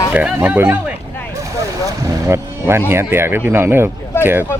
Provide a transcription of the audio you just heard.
ก็มาเบิ่ง วัดว่านแหแตกเด้อพี่น้องเด้อแค่